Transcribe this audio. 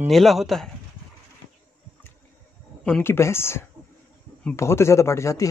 नीला होता है। उनकी बहस बहुत ज़्यादा बढ़ जाती है।